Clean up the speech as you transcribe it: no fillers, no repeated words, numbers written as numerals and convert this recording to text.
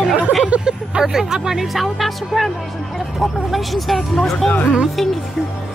Okay. Perfect. My name's Alabaster Brown. I'm head of corporate relations there at the North Pole. Anything if you.